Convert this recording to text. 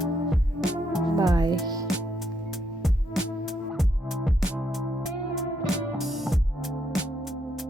Bye.